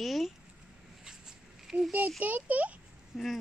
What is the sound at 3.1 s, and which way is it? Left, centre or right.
Speech, centre.